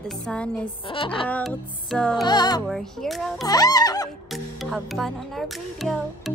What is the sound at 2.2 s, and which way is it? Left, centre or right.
Speech, centre.